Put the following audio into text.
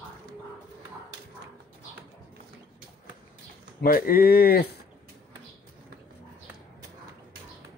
Mais.